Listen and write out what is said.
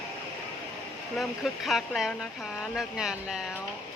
เริ่มคึกคักแล้วนะคะ เลิกงานแล้ว